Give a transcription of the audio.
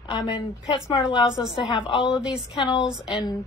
And PetSmart allows us to have all of these kennels and